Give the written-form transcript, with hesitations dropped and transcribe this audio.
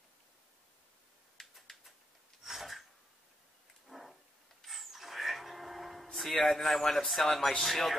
See, and then I wind up selling my shield.